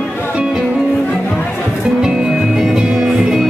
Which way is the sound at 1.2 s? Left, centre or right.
Left.